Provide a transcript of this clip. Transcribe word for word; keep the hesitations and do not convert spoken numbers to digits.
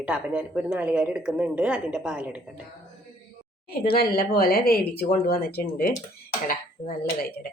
കേട്ടോ. അപ്പം ഞാനിപ്പോൾ ഒരു നാളികേരം എടുക്കുന്നുണ്ട്, അതിന്റെ പാലെടുക്കട്ടെ. ഇത് നല്ല പോലെ വേവിച്ച് കൊണ്ടുവന്നിട്ടുണ്ട്. എടാ, നല്ലതായിട്ടുണ്ട്.